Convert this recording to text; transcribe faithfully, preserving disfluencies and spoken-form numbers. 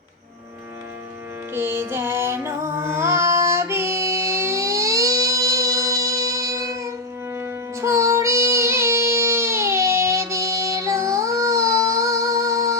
কে যেন আবির ছড়িয়ে দিল।